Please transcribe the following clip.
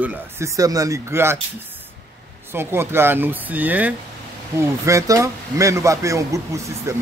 Dola. Sistèm nan li gratis. Se yon kontra nou siyen pou 20 an, men nou pa peye yon goud pou sistèm.